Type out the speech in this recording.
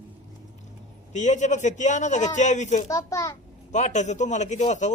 ते याच्यापेक्षा ते आणा का चावीचं. पप्पा. पाठाचं तुम्हाला किती वाजता?